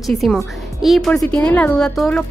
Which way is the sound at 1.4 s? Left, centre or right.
Left.